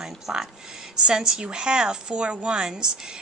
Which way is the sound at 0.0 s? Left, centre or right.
Centre.